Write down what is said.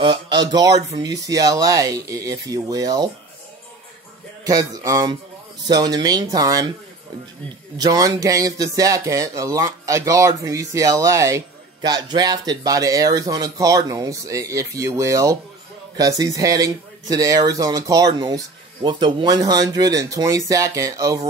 A guard from UCLA, if you will. Because, so in the meantime, John Gaines II, a guard from UCLA, got drafted by the Arizona Cardinals, if you will, because he's heading to the Arizona Cardinals with the 122nd overall.